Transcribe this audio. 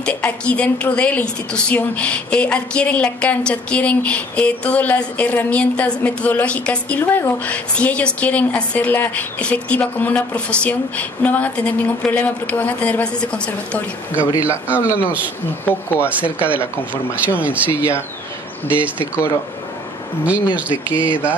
Aquí dentro de la institución, adquieren la cancha, adquieren todas las herramientas metodológicas y luego, si ellos quieren hacerla efectiva como una profesión, no van a tener ningún problema porque van a tener bases de conservatorio. Gabriela, háblanos un poco acerca de la conformación en sí ya de este coro. ¿Niños de qué edad?